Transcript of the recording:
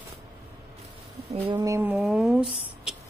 ಇದು ಮೇ ಮೋಸ್ಟ್.